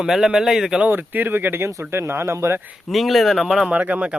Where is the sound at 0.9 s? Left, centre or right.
Right.